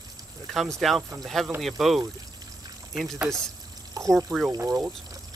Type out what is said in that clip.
When it comes down from the heavenly abode into this corporeal world.